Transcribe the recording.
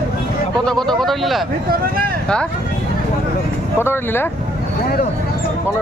কত কত কত নিলে? হ্যাঁ, কত করে নিলে?